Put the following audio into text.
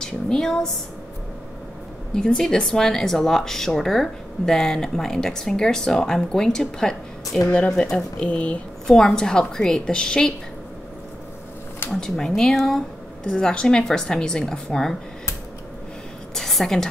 Two nails. You can see this one is a lot shorter than my index finger, so I'm going to put a little bit of a form to help create the shape onto my nail. This is actually my first time using a form. Second time.